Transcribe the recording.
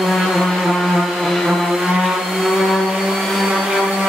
(no speech)